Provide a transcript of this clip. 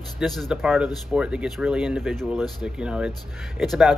This is the part of the sport that gets really individualistic. You know, it's about